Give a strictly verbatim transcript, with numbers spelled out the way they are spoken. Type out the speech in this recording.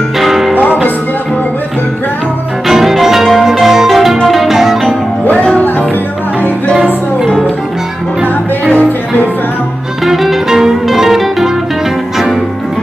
Almost level with the ground. Well, I feel like this, oh, well, my baby can't be found.